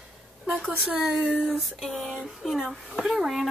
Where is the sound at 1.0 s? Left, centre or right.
Centre.